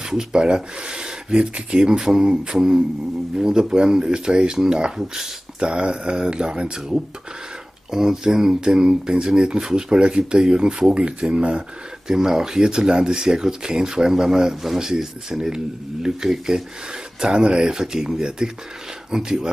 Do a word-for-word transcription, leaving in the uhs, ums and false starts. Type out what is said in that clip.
Fußballer wird gegeben vom, vom wunderbaren österreichischen Nachwuchsstar äh, Laurenz Rupp. Und den, den pensionierten Fußballer gibt der Jürgen Vogel, den man, den man auch hierzulande sehr gut kennt, vor allem wenn man, wenn man sich seine lückrige Zahnreihe vergegenwärtigt. Und die